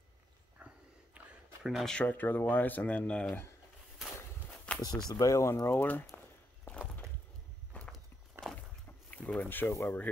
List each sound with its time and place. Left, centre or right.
0.6 s a sound: centre
1.9 s speech: centre
2.1 s speech: left
4.8 s speech: left
5.1 s speech: left
5.7 s speech: left
7.7 s walk: centre
8.4 s a sound: centre
9.1 s speech: left